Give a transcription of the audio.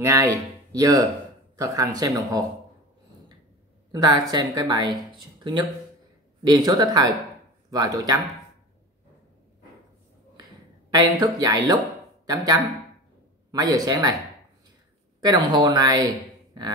Ngày, giờ, thực hành xem đồng hồ. Chúng ta xem cái bài thứ nhất, điền số tích hợp vào chỗ chấm. Em thức dậy lúc chấm chấm mấy giờ sáng này. Cái đồng hồ này.